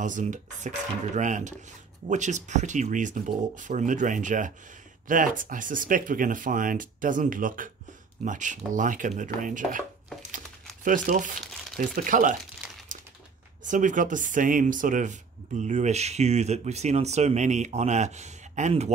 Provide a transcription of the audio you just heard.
1,600 Rand, which is pretty reasonable for a midranger that I suspect we're going to find doesn't look much like a midranger. First off, there's the color. So we've got the same sort of bluish hue that we've seen on so many Honor and